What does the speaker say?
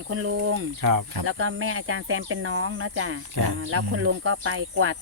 คุณลุง ครับ แล้วก็แม่อาจารย์แซมเป็นน้องเนาะจ้ะ จ้ะ แล้วคุณลุงก็ไปกวาด